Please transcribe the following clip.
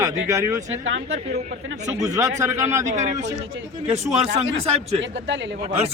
અધિકારીઓ છે? શું ગુજરાત સરકારના અધિકારીઓ છે કે શું હર્ષ સંઘવી સાહેબ છે? હર્ષ.